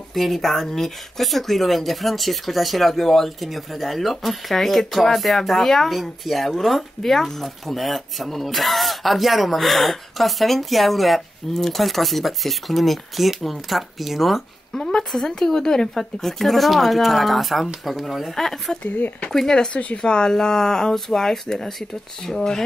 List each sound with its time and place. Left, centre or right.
0.1 s speech: centre
14.7 s speech: centre
18.3 s speech: centre
19.7 s speech: left
20.0 s speech: centre